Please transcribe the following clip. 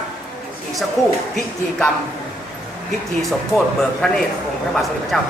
อีกสักครู่พิธีกรรม พิธีสมโภชเบิกพระเนตรองค์พระบาทสมเด็จพระเจ้า